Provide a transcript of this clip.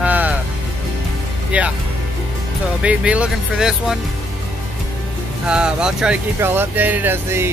Yeah. So be looking for this one. I'll try to keep y'all updated as the